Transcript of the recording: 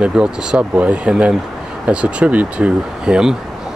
They built the subway, and then as a tribute to him,